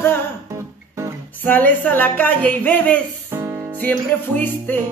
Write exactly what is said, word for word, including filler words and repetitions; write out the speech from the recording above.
Sales a la calle y bebes, siempre fuiste.